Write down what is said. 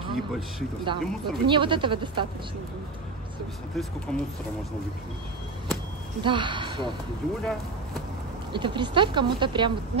Какие большие. Да. Вот мне вот этого достаточно будет. Ты посмотри, сколько мусора можно выкинуть. Да. Все, Юля. Это представь, кому-то прям,